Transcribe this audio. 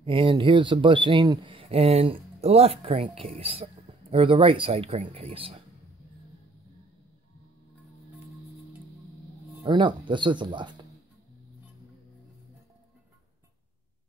And here's the bushing and the left crankcase, or the right side crankcase. Or no, this is the left.